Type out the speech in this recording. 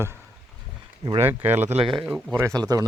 ഇവിടെ കേരളത്തിലൊക്കെ കുറേ സ്ഥലത്തുണ്ട്.